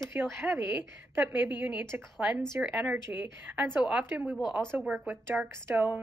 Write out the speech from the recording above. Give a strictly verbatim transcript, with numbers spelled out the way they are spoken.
To feel heavy, that maybe you need to cleanse your energy. And so often we will also work with dark stones.